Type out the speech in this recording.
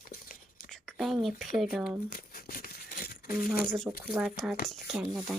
Çünkü ben yapıyorum. Ama hazır okullar tatilken neden